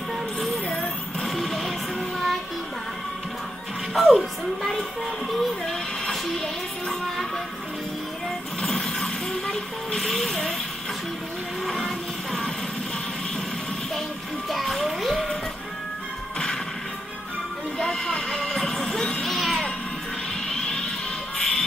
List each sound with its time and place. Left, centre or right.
1.2 s music: centre
3.9 s music: centre
8.6 s vehicle: centre
11.6 s music: centre
14.5 s children playing: centre
14.9 s music: centre
17.7 s music: centre
19.3 s music: centre
20.4 s music: centre